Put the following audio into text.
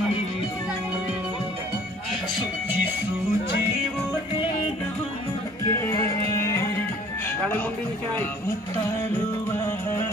सोची सोची वो दिन हमके गाड़ी मुंडी नीचे आई। अवतारुआ।